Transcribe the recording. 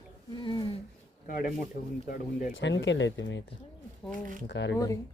काड्या मोठ्या होऊन जाड होऊन द्यायला. छान केलंय तुम्ही इथं. हो. गार्डन.